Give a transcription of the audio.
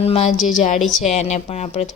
જે જાળી છે એને પણ આપણે.